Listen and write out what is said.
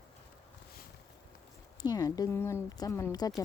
เนี่ยดึงมันก็จะ